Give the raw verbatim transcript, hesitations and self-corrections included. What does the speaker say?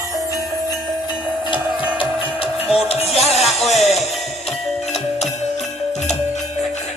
Modiar kowe.